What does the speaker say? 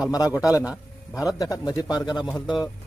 ᱜᱟᱞᱢᱟᱨᱟᱣ ᱜᱚᱴᱟ ᱞᱮᱱᱟ, ᱵᱷᱟᱨᱚᱛ ᱡᱟᱠᱟᱛ ᱢᱟᱹᱡᱷᱤ ᱯᱟᱨᱜᱟᱱᱟ ᱢᱚᱦᱚᱞ ᱫᱚ